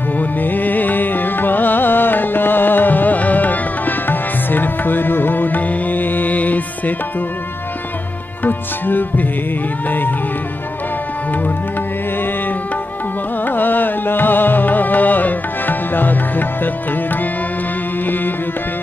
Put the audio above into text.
होने वाला, सिर्फ रोने से तो कुछ भी नहीं होने वाला। लाख तकदीर पे।